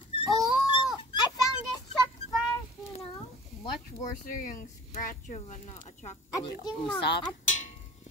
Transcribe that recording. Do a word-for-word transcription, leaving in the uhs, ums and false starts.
Oh, I found this truck first, you know. Much worse yung scratch of ano, a chalkboard. At yung Usap. At